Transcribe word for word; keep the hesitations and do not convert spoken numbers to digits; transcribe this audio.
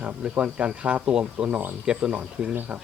ครับหรือการฆ่าตัวตัวหนอนเก็บตัวหนอนทิ้งนะครับ